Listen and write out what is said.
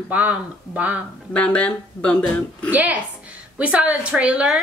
Bomb, bomb. Bam, bam, bum, bam. Yes. We saw the trailer.